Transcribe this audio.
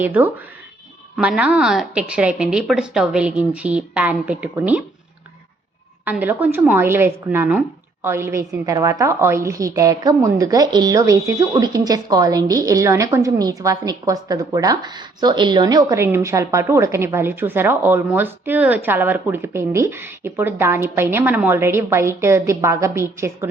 లేదు, మన టెక్స్చర్ అయిపోయింది. ఇప్పుడు స్టవ్ వెలిగించి ప్యాన్ పెట్టుకుని అందులో కొంచెం ఆయిల్ వేసుకున్నాను. ఆయిల్ వేసిన తర్వాత ఆయిల్ హీట్ అయ్యాక ముందుగా ఎల్లో వేసేసి ఉడికించేసుకోవాలండి. ఎల్లోనే కొంచెం నీసు వాసన ఎక్కువ వస్తుంది కూడా. సో ఎల్లోనే ఒక 2 నిమిషాల పాటు ఉడకనివ్వాలి. చూసారా, ఆల్మోస్ట్ చాలా వరకు ఉడికిపోయింది. ఇప్పుడు దానిపైనే మనం ఆల్రెడీ వైట్ది బాగా బీట్ చేసుకున్న.